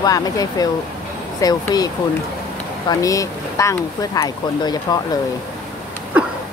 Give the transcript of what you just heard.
ว่าไม่ใช่เซลฟี่คุณ ตอนนี้ตั้งเพื่อถ่ายคนโดยเฉพาะเลย